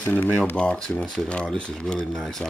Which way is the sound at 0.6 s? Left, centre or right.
Centre.